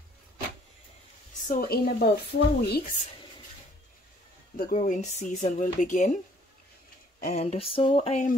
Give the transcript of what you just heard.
So in about 4 weeks, the growing season will begin, and so I am